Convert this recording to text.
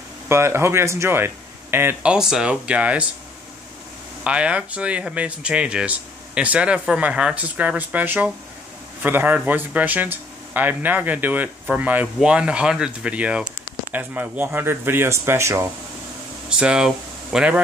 But I hope you guys enjoyed. And also, guys, I actually have made some changes. Instead of for my 100 subscriber special, for the hard voice impressions, I'm now going to do it for my 100th video as my 100 video special. So, whenever